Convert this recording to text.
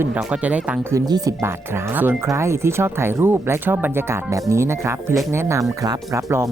เราก็จะได้ตังค์คืน 20 บาทครับ ส่วนใครที่ชอบถ่ายรูปและชอบบรรยากาศแบบนี้นะครับพี่เล็กแนะนำครับ รับรอง